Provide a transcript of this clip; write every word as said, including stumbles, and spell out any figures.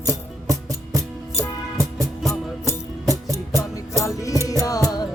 আমার বন্ধু চিকন কালিয়া।